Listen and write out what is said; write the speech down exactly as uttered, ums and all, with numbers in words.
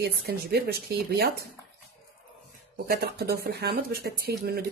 سكنجبير باش كيبيض، وكترقدوه في الحامض باش كتحيد منه. ديك.